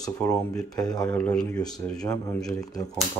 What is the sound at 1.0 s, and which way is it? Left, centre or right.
Speech, centre.